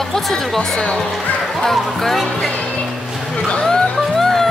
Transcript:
꽃을 들고 왔어요. 과연 볼까요?